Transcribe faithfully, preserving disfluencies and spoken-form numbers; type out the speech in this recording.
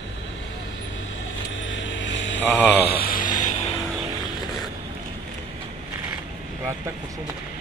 हाँ, रात तक परसों।